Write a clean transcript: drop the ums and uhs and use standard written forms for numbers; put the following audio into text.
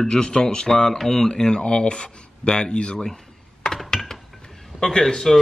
Just don't slide on and off that easily. Okay, so